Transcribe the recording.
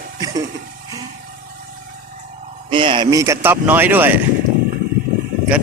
เนี่ยมีกระต๊อบน้อยด้วย